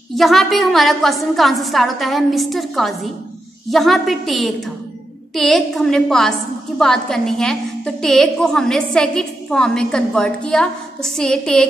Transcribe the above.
यहाँ पे हमारा क्वेश्चन का आंसर स्टार्ट होता है मिस्टर काजी। यहाँ पे टेक था, टेक हमने पास की बात करनी है तो टेक को हमने सेकंड फॉर्म में कन्वर्ट किया, तो से टेक।